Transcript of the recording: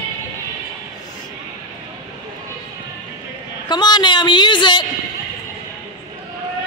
Come on, Naomi, use it.